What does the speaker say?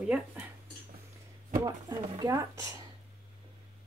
You what I've got.